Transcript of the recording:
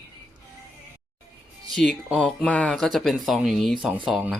ฉีกออกมาก็จะเป็นซองอย่างนี้สองซองนะ